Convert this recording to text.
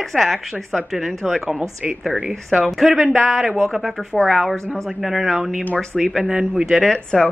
I actually slept in until like almost 8:30. So could have been bad. I woke up after 4 hours and I was like, no, no, no, need more sleep. And then we did it. So